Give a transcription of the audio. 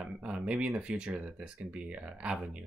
Maybe in the future that this can be an avenue.